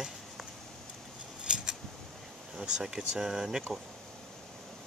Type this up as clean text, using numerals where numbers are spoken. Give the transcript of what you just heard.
It looks like it's a nickel.